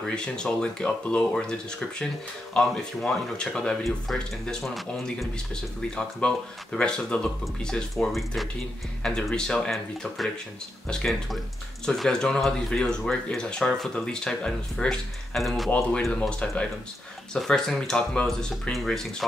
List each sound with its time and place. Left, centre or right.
0.0 s speech: centre
7.9 s speech: centre
15.3 s speech: centre
16.2 s speech: centre